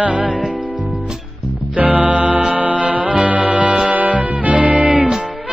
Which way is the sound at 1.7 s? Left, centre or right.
Right.